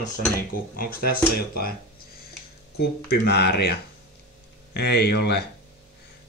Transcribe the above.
Niinku, onko tässä jotain kuppimääriä? Ei ole.